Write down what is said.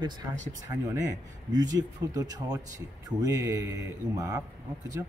1844년에 Music for the Church, 교회 음악, 그죠?